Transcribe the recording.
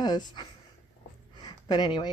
But anyway,